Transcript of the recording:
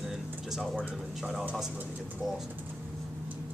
And just outwork them and try to out-hustle them to get the ball.